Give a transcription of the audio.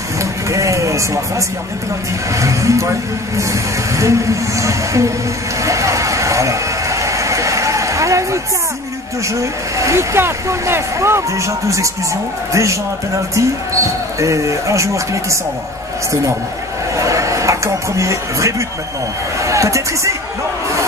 Et sur la face, qui a bien le penalty. Ouais. Voilà. Allez, Mika. 6 minutes de jeu. Mika, Tolmes, boum. Déjà deux exclusions, déjà un penalty et un joueur clé qui s'en va. C'est énorme. À quand premier vrai but maintenant? Peut-être ici? Non.